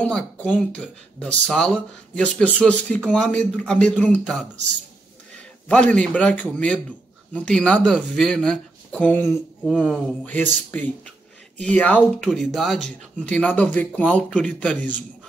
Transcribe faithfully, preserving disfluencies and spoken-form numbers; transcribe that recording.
Toma conta da sala e as pessoas ficam amedrontadas. Vale lembrar que o medo não tem nada a ver, né, com o respeito. E a autoridade não tem nada a ver com autoritarismo.